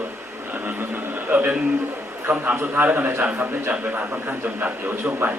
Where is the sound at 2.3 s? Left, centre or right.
Right.